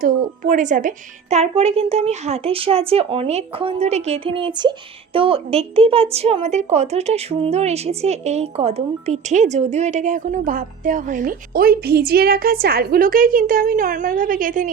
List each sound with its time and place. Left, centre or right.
0.0 s a woman's voice: right